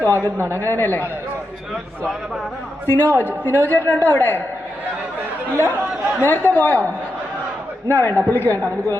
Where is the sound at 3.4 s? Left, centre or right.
Left.